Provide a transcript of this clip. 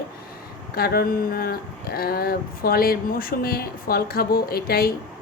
কারণ ফলের মৌসুমে ফল খাবো, এটাই।